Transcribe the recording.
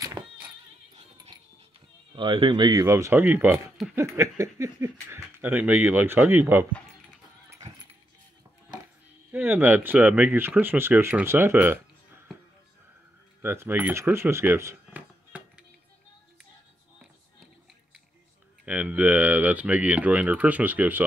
I think Maggie loves Huggy Pup. I think Maggie likes Huggy Pup. And that's Maggie's Christmas gifts from Santa. That's Maggie's Christmas gifts. And that's Maggie enjoying her Christmas gifts.